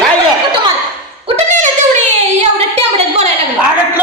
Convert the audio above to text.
काय गं? कुठं मला कुठं नेलं तेवढे एवढ्या टेंबड्यात बोलायला लागलं? अगं.